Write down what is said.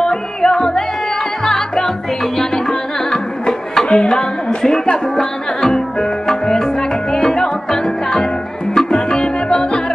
Bohío de la campiña lejana y la música cubana es la que quiero cantar. Nadie me podrá.